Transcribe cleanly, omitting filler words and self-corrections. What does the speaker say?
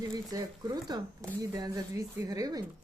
Дивіться, як круто, їде за 200 гривень.